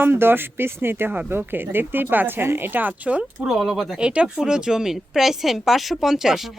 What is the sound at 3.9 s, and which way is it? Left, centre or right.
Speech, right.